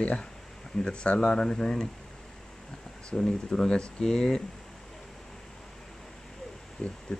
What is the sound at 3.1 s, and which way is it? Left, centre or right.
Speech, centre.